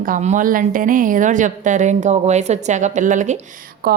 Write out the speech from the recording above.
ఇంకా అమ్మోళ్ళు అంటేనే ఏదో ఒకటి చెప్తారు. ఇంకా ఒక వయసు వచ్చాక పిల్లలకి.